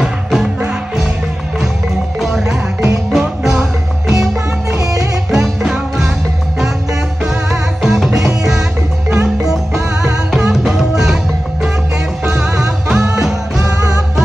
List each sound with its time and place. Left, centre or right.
0.0 s music: centre
2.1 s music: centre
7.2 s music: centre
12.4 s music: centre